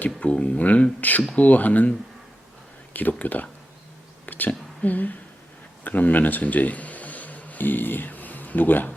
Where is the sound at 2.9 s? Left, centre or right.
Left.